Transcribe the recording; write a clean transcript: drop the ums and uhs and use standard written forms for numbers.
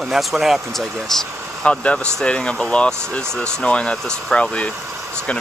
And that's what happens, I guess. How devastating of a loss is this, knowing that this probably is going to